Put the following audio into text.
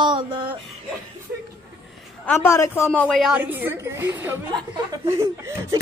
All the. I'm about to claw my way out of here. Security's coming.